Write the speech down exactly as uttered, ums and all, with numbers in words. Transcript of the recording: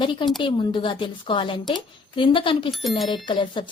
అందరికంటే ముందుగా తెలుసుకోవాలంటే క్రింద కనిపిస్తున్న రెడ్ కలర్.